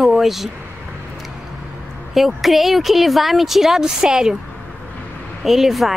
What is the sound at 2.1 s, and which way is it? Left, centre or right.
Speech, centre.